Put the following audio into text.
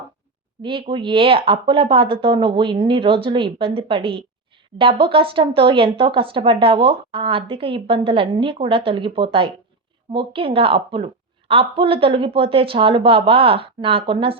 నీకు ఏ అప్పుల బాధతో నువ్వు ఇన్ని రోజులు ఇబ్బంది పడి డబ్బు కష్టంతో ఎంతో కష్టపడ్డావో ఆ ఆర్థిక ఇబ్బందులన్నీ కూడా తొలగిపోతాయి. ముఖ్యంగా అప్పులు తొలగిపోతే చాలు బాబా, నాకున్న.